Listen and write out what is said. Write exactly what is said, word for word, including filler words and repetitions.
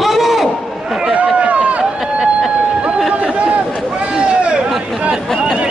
Bravo!